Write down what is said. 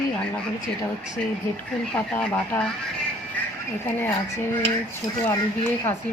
রান্না করেছি। এটা হচ্ছে ভেটকোল পাতা বাটা, এখানে আছে ছোটো আলু দিয়ে খাসির।